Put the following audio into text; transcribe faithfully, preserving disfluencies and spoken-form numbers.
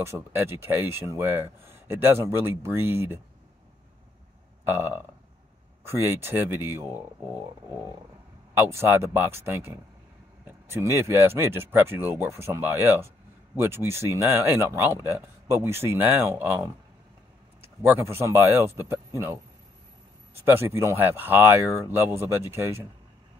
Of education where it doesn't really breed uh, creativity or, or, or outside the box thinking. To me, if you ask me, it just preps you to work for somebody else, which we see now. Ain't nothing wrong with that, but we see now um, working for somebody else, the, you know, especially if you don't have higher levels of education.